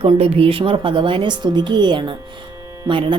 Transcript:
കൊണ്ട് ഭീഷ്മർ ഭഗവാനെ സ്തുതിക്കുകയാണ്. മരണ.